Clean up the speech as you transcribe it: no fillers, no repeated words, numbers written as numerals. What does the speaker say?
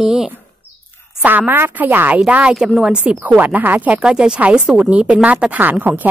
นี้ สามารถขยายได้จำนวน10ขวดนะคะแคทก็จะใช้สูตรนี้เป็นมาตรฐานของแคท